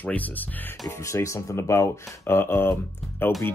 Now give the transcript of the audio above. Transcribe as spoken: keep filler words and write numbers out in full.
Racist. If you say something about uh, um, L B.